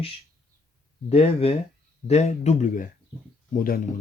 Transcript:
DV DW model numarası.